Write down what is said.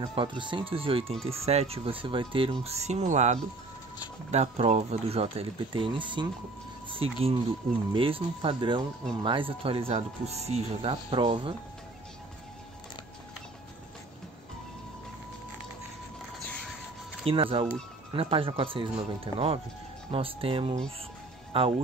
487 você vai ter um simulado da prova do JLPT N5, seguindo o mesmo padrão, o mais atualizado possível da prova. E na página 499 nós temos a